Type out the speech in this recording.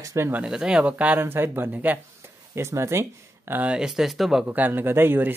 Explain भनेको चाहिँ अब कारणसहित भन्ने क्या। यसमा चाहिँ यस्तो यस्तो भएको कारणले गर्दा यो।